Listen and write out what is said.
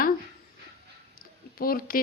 ಪೂರ್ತಿ.